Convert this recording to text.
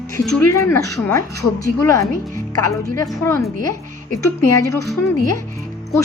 খিচুড়ি রান্নার সময় সবজিগুলো আমি কালো জিরে ফোড়ন দিয়ে একটু পেঁয়াজ রসুন দিয়ে।